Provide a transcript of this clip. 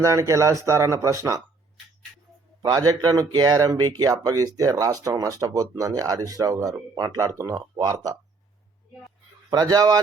కేంద్రానికి ఎలా ఇస్తారన్న ప్రశ్న. ప్రాజెక్టులను కేఆర్ఎంబీకి అప్పగిస్తే రాష్ట్రం నష్టపోతుందని హరీష్ రావు గారు మాట్లాడుతున్న వార్త. ప్రజావాణి.